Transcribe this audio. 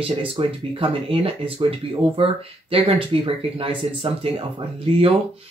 Is going to be coming in, is going to be over. They're going to be recognizing something of a Leo.